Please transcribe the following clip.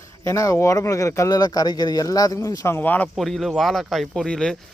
ஏன்னா உடம்புல இருக்கிற கல்லெல்லாம் கரைக்கிறது எல்லாத்துக்குமே யூஸ் ஆகும். வாழை பொரியல், வாழைக்காய் பொரியல்.